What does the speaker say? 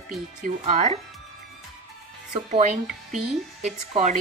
PQR. So point P, its coordinate.